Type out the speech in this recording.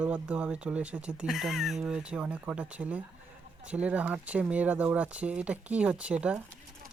দলবদ্ধভাবে চলে এসেছে। তিনটা মেয়ে রয়েছে, অনেক কটা ছেলে। ছেলেরা হাঁটছে, মেয়েরা দৌড়াচ্ছে। এটা কি হচ্ছে এটা?